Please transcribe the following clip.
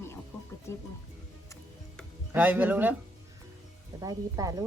เหนียวพวกกระจิบเลย ไรไปลุงแล้ว สบายดีป่าลุ